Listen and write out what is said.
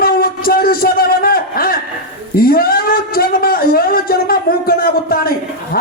ಉಚ್ಚರಿಸದವನು 7 ಜನ್ಮ ಮೂಕನಾಗುತ್ತಾನೆ.